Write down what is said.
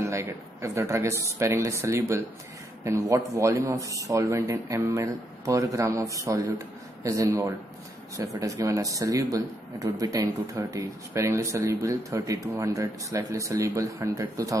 Like it. If the drug is sparingly soluble, then what volume of solvent in ml per gram of solute is involved? So if it is given as soluble, it would be 10 to 30, sparingly soluble 30 to 100, slightly soluble 100 to 1000.